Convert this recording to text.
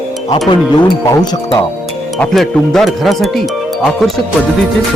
आपण येऊन पाहू शकता. आपल्या टुमदार घरासाठी आकर्षक पद्धतीचे.